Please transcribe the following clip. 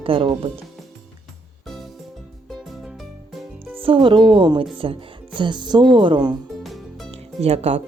Робить? Соромиться, це сором. Яка